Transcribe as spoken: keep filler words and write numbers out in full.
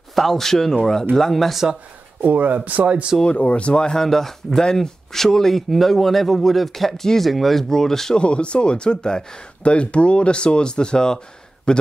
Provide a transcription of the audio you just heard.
Falchion or a Langmesser or a side sword or a Zweihander, then surely no one ever would have kept using those broader swords, would they? Those broader swords that are with the